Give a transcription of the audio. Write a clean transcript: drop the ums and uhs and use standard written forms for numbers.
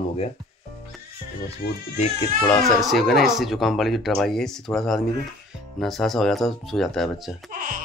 हो गया। तो बस वो देख के थोड़ा सा ऐसे हो गया ना, इससे जुकाम वाली जो दवाई है इससे थोड़ा सा आदमी को नशा सा हो जाता है, सो जाता है बच्चा।